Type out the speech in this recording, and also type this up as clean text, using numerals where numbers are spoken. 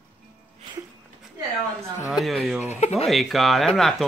Gyere, Anna! Nagyon jó. Noéka, nem látom.